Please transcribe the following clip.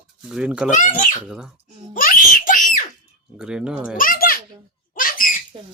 Green colour వేస్తారు కదా, green.